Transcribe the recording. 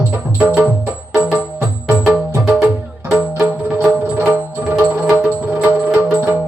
(no speech)